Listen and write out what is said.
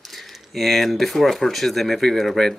And before I purchased them, everywhere I read